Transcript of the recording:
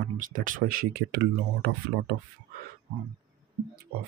That's why she get a lot of.